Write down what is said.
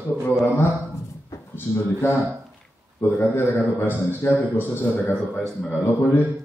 Το πρόγραμμα συνολικά το 13% πάει στα νησιά, το 24% πάει στη Μεγαλόπολη.